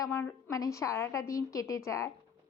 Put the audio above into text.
আমার মানে সারাটা দিন কেটে যায়।